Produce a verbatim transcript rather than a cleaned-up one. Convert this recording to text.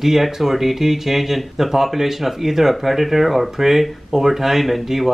D X over D T, change in the population of either a predator or prey over time, and dy.